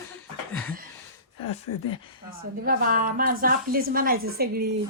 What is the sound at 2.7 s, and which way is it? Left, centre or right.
A woman's voice, right.